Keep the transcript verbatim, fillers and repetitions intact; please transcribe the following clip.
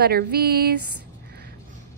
Letter V's.